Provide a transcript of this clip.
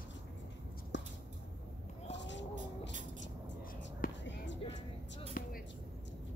Oh, no, it's.